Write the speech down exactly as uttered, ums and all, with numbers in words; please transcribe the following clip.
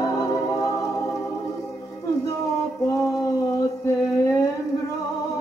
Dopo sembro.